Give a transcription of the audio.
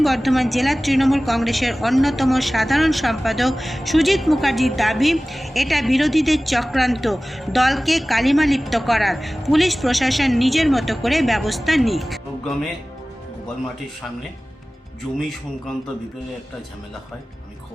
বর্ধমান জেলা তৃণমূল কংগ্রেসের অন্যতম সাধারণ সম্পাদক সুজিত মুখার্জির দাবি, এটা বিরোধীদের চক্রান্ত, দলকে কালিমালিপ্ত করার। পুলিশ প্রশাসন নিজের মতো করে ব্যবস্থা নিক। গ্রামে গোপালমাটির সামনে জমি সংক্রান্ত বিপরীতে একটা ঝামেলা হয়। আমি